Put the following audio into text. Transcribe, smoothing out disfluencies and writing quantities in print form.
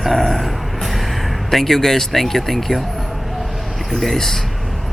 Thank you guys, thank you, thank you. Thank you guys.